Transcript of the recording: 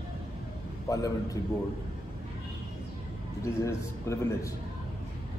Parliamentary Board. It is his privilege.